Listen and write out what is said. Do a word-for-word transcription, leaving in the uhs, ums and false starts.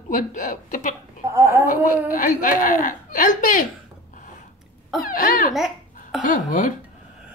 What? Uh, I, I, I, help me! Oh, I'm doing it. Oh, what?